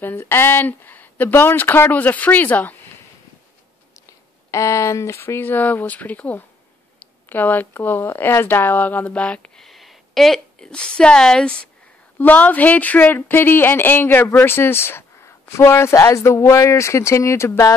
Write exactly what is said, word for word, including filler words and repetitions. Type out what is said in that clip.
And the bonus card was a Frieza. And the Frieza was pretty cool. Got like a little, it has dialogue on the back. It says, love, hatred, pity, and anger bursts forth as the warriors continue to battle.